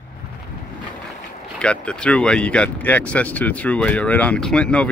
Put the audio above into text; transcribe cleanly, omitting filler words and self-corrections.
Got the thruway, you got access to the thruway. You're right on Clinton over